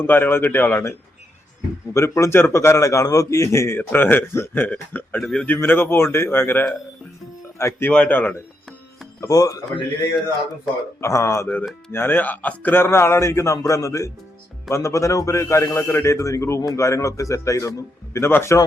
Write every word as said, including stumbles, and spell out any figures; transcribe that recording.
കാര്യങ്ങളൊക്കെ കിട്ടിയ ആളാണ്. മൂപ്പരിപ്പോഴും ചെറുപ്പക്കാരാണ്. കാണുമ്പോ നോക്കി എത്ര അടിപൊളി ജിമ്മിനൊക്കെ പോകുന്നുണ്ട്, ഭയങ്കര ആക്റ്റീവായിട്ട് ആളാണ്. അപ്പോ അപ്പൊ ഡൽഹിയിലേക്ക് വരുന്ന ആർക്കും സ്വാഗതം. ആ അതെ അതെ, ഞാന് അസ്കറിന്റെ ആളാണ് എനിക്ക് നമ്പർ തന്നത്. വന്നപ്പോ തന്നെ മൂപ്പര് കാര്യങ്ങളൊക്കെ റെഡി ആയി തന്നു. എനിക്ക് റൂമും കാര്യങ്ങളൊക്കെ സെറ്റ് ആയി തന്നു. പിന്നെ ഭക്ഷണം.